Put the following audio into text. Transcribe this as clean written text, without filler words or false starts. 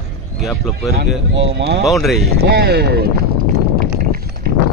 கேப்பில் போயிருக்கு. பவுண்டரி.